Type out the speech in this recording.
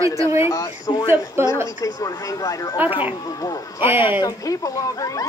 Be doing the book. Literally takes you on a hang glider around the world. And some people over.